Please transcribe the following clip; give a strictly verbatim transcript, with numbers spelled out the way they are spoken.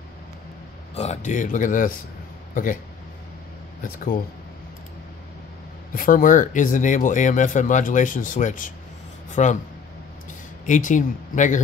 Oh, dude, look at this. Okay, that's cool. The firmware is enable A M F M modulation switch from eighteen megahertz.